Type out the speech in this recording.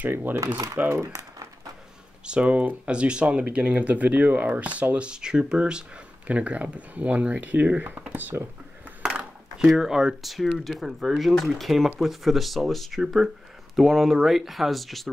What it is about. So as you saw in the beginning of the video, our Sullust Troopers, I'm gonna grab one right here. So here are two different versions we came up with for the Sullust Trooper. The one on the right has just the